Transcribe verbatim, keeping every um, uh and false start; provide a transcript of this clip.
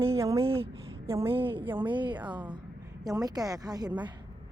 นี่ยังไม่ยังไม่ยังไม่เอ่อยังไม่แก่ค่ะเห็นไหม